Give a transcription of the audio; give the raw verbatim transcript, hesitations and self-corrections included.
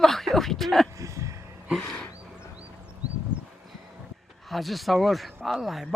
Bakıyor işte. Hacı Savur. Vallahi.